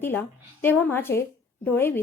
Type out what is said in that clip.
दिला तेव्हा माझे डोळे.